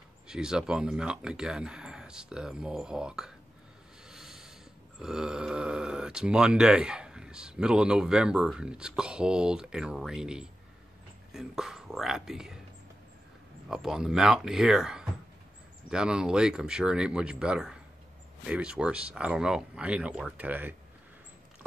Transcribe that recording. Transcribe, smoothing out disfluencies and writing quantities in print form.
She's up on the mountain again. It's the Mohawk. It's Monday. It's middle of November, and it's cold and rainy and crappy. Up on the mountain here. Down on the lake, I'm sure it ain't much better. Maybe it's worse. I don't know. I ain't at work today.